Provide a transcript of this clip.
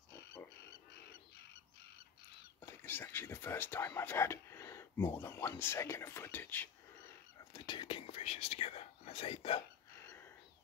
I think this is actually the first time I've had more than 1 second of footage of the two kingfishers together. And I say the.